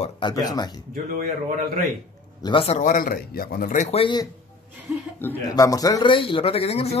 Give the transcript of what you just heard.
Al personaje. Yo le voy a robar al rey. Le vas a robar al rey. Ya, cuando el rey juegue, va a mostrar el rey y la plata que tenga en ese